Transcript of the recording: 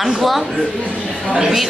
Anglo.